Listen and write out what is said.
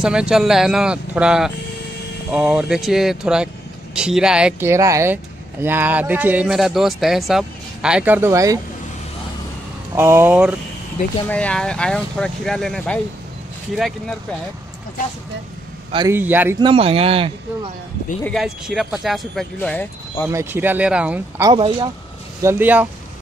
समय चल रहा है ना थोड़ा। और देखिए थोड़ा खीरा है, केरा है यहाँ। देखिए मेरा दोस्त है सब, हाय कर दो भाई। और देखिए मैं यहाँ आया हूँ थोड़ा खीरा लेने। भाई खीरा कितना रुपया है? 50 रुपये। अरे यार इतना महंगा है। देखिए गाइस खीरा 50 रुपये किलो है और मैं खीरा ले रहा हूँ। आओ भाई आओ, जल्दी आओ।